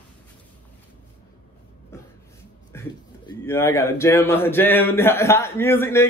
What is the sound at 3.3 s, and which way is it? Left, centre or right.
A man's voice, centre.